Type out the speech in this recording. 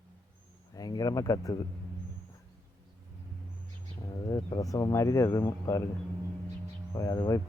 பயங்கரமாக கத்துது. அது பிரசவம் மாதிரி தான் அதுவும் பாருங்கள். அது போய்.